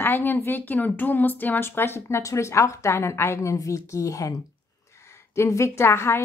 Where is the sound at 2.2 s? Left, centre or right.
Left.